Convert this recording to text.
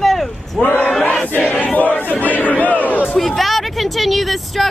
Were arrested and forcibly removed. We vow to continue this struggle.